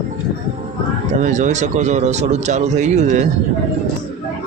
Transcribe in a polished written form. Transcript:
તમે જોઈ શકો છો, રસોડું ચાલુ થઈ ગયું છે.